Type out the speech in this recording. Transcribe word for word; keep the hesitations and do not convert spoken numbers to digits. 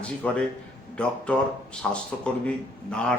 করে ডক্টর, স্বাস্থ্যকর্মী, নার্স।